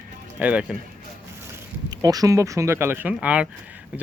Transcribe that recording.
এই দেখেন, অসম্ভব সুন্দর কালেকশন। আর।